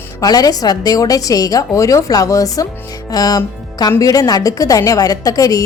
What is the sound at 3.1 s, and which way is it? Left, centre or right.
A woman's voice, left.